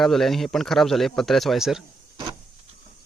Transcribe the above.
खराब झालं आहे आणि हे पण खराब झालं आहे पत्र्याचं वायसर.